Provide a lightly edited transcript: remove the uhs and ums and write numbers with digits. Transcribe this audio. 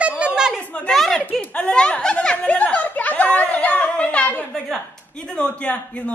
ഇത് നോക്കിയാ, ഇത്.